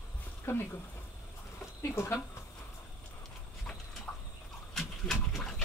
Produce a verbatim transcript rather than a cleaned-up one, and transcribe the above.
Come, Nico. Nico, come.